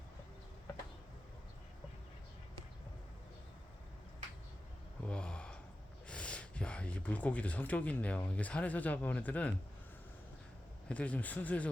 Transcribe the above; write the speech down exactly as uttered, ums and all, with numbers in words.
와, 야, 이게 물고기도 성격이 있네요. 이게 산에서 잡아온 애들은 애들이 좀 순수해서.